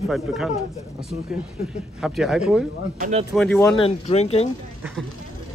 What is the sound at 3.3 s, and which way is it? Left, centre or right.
Speech, centre.